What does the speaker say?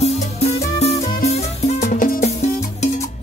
(no speech)